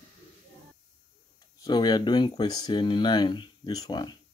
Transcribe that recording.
So we are doing question 9, this one.